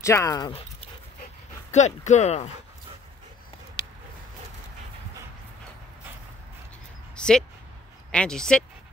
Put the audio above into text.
Job. Good girl. Sit. Angie, sit.